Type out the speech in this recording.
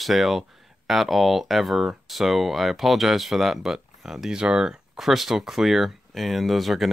Sale at all ever, so I apologize for that, but these are crystal clear, and those are going